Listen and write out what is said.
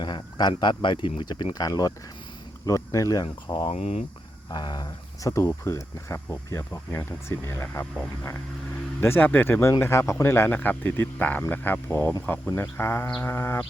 นะฮะการตัดใบถิ่มก็จะเป็นการลดในเรื่องของ ศัตรูพืชนะครับพวกเพลี้ยพวกหยังทั้งสิ้นนี่แหละครับผมฮะ เดี๋ยวจะอัปเดตให้เบิ่งนะครับขอบคุณหลายๆนะครับที่ติดตามนะครับผมขอบคุณนะครับ